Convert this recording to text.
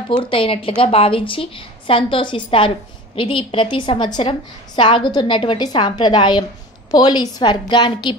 పూర్తయినట్లుగా భావించి సంతోషిస్తారు. ఇది ప్రతి సంవత్సరం సాగుతున్నటువంటి సాంప్రదాయం. పోలి స్వర్గానికి.